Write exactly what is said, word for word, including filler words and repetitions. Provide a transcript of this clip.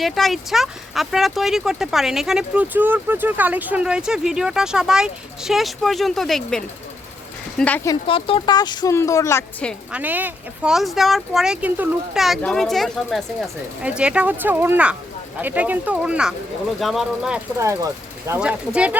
যেটা ইচ্ছা আপনারা তৈরি করতে পারেন। এখানে প্রচুর প্রচুর কালেকশন রয়েছে, ভিডিওটা সবাই শেষ পর্যন্ত দেখবেন। দেখেন কতটা সুন্দর লাগছে, মানে ফলস দেওয়ার পরে কিন্তু লুকটা একদমই চেঞ্জ। সব ম্যাচিং আছে। এই যে এটা হচ্ছে ওড়না, এটা কিন্তু ওড়না। এগুলো জামার ওড়না একশো টাকা গজ, জামা একশো। যেটা।